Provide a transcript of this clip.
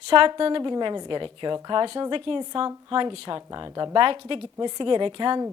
Şartlarını bilmemiz gerekiyor. Karşınızdaki insan hangi şartlarda? Belki de gitmesi gereken